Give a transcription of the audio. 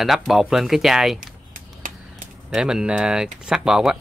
Đắp bột lên cái chai để mình sắc bột á.